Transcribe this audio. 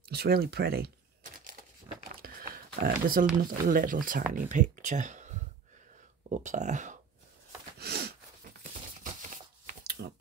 It's really pretty. There's another little tiny picture up there.